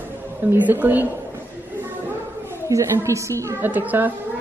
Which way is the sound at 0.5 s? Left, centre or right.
Right.